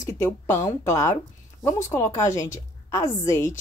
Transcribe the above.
Que ter o pão, claro. Vamos colocar, gente, azeite.